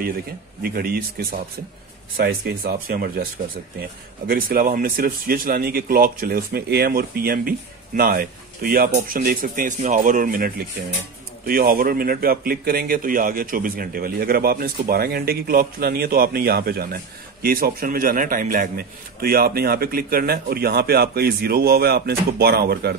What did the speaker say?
ये देखें, ये घड़ी इसके हिसाब से, साइज के हिसाब से हम एडजस्ट कर सकते हैं। अगर इसके अलावा हमने सिर्फ ये चलानी है कि क्लॉक चले, उसमें AM और PM भी ना आए, तो ये आप ऑप्शन देख सकते हैं, इसमें आवर और मिनट लिखे हुए हैं। तो ये आवर और मिनट पे आप क्लिक करेंगे तो ये आ गया 24 घंटे वाली। अगर अब आपने इसको 12 घंटे की क्लॉक चलानी है तो आपने यहाँ पे जाना है, ये इस ऑप्शन में जाना है टाइम लैग में, तो ये आपने यहाँ पे क्लिक करना है और यहाँ पे आपका ये 0 हुआ हुआ है, आपने इसको 12 आवर कर।